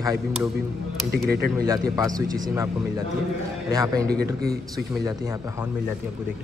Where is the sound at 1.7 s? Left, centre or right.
Centre.